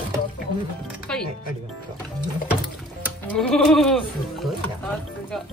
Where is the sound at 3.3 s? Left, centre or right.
Centre.